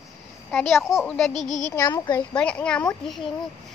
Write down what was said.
Tadi aku udah digigit nyamuk guys, banyak nyamuk di sini.